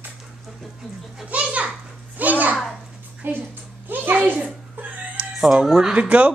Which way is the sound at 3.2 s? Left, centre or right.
Right.